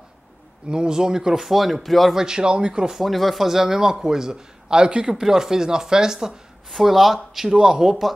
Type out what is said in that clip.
Não usou o microfone, o Prior vai tirar o microfone e vai fazer a mesma coisa. Aí o que que o Prior fez na festa? Foi lá, tirou a roupa.